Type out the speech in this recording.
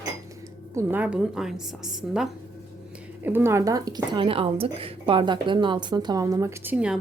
Bunlar bunun aynısı aslında. Bunlardan iki tane aldık. Bardakların altını tamamlamak için. Yani.